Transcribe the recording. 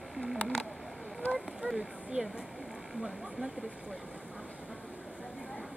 Все. Вон, смотри, сколько.